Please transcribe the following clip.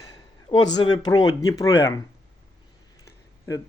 Отзывы про Дніпро М.